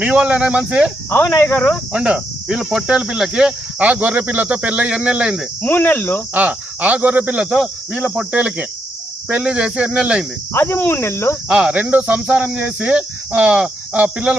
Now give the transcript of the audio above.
మీ వాళ్ళేనా మనిషి? అవును అయ్యగారు. ఉండు, వీళ్ళు పొట్టేలు పిల్లకి ఆ గొర్రె పిల్లతో పెళ్ళి ఎన్నెళ్ళయింది? 3 నెలలు. ఆ గొర్రె పిల్లతో వీళ్ళ పొట్టేలకి పెళ్లి చేసి ఎన్నెళ్ళయింది? అది 3 నెలలు. రెండు సంసారం చేసి పిల్లలు.